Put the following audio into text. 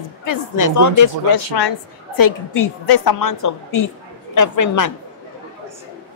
Business. All these restaurants take beef, this amount of beef every month.